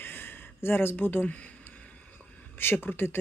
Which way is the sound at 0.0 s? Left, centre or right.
Left.